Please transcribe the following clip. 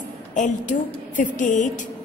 L2 58.